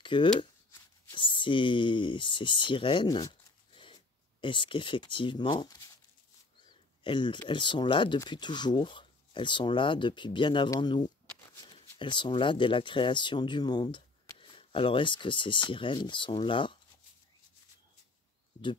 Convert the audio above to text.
Que ces sirènes, est-ce qu'effectivement, elles sont là depuis toujours? Elles sont là depuis bien avant nous. Elles sont là dès la création du monde. Alors, est-ce que ces sirènes sont là depuis